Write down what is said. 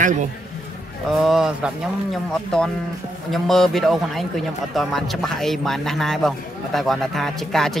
បង សម្រាប់ខ្ញុំខ្ញុំអត់តន់ខ្ញុំមើលវីដេអូខ្លួនឯងគឺខ្ញុំអត់តន់បានច្បាស់អីបានណាស់ណាបងប៉ុន្តែគ្រាន់តែថាជាការចេញ។